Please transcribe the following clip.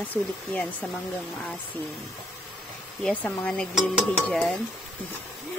Sulit yan sa manggang maasim. Yes, sa mga naglilihi dyan.